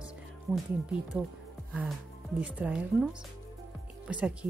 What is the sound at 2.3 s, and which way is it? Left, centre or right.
Speech, centre.